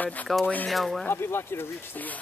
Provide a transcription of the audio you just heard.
Going nowhere. I'll be lucky to reach the end.